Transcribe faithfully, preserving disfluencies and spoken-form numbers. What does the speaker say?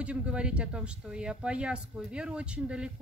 Будем говорить о том, что и опояску, и веру очень далеко.